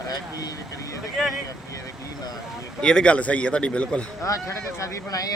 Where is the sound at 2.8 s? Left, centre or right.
Centre.